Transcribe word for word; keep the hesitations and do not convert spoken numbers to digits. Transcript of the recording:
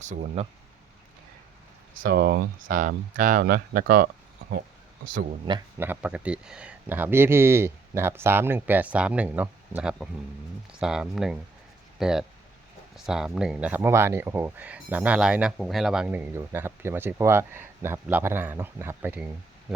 ศูนย์เนาะ สอง สาม เก้านะแล้วก็หก ศูนย์นะนะครับปกตินะครับ วี ไอ พี นะครับสาม หนึ่ง แปด สาม หนึ่งเนาะนะครับ สาม หนึ่ง แปด สาม หนึ่งนะครับเมื่อวานนี้โอ้โหน้ำหน้าไลน์นะผมให้ระวังหนึ่งอยู่นะครับเพียงมาชิกเพราะว่านะครับเราพัฒนาเนาะนะครับไปถึง